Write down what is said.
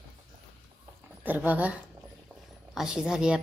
तर बघा, अशी झाली.